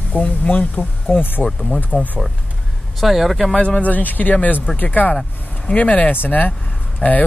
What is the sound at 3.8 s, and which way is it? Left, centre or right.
Speech, left.